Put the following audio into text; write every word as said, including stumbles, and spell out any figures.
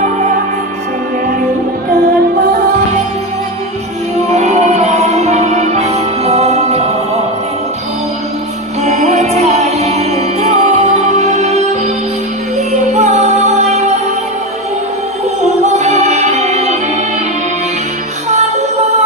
ไฉนเกิดมาเป็นคนผิวดำมองดอกเป็นทม หัวใจ ตรง ไม่วายเว้น ว่าง หันมา